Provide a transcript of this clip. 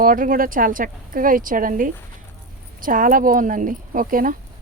Border కూడా చాలా చక్కగా ఇచ్చాడండి, చాలా బాగుందండి. ఓకేనా?